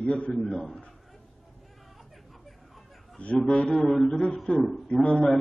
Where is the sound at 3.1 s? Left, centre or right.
Left.